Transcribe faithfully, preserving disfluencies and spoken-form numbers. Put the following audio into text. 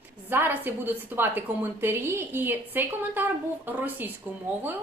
Зараз я буду цитувати коментарі, і цей коментар був російською мовою.